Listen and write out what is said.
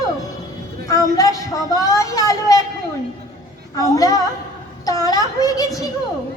আমরা সবাই আলো এখন, আমরা তারা হয়ে গেছি গো।